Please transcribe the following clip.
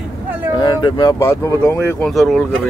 And मैं आप बाद में बताऊंगा ये कौन सा रोल कर रही।